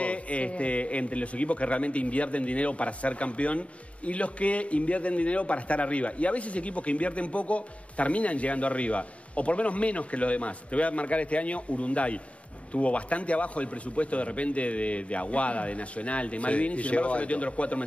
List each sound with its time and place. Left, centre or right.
0.0 s a man's voice: left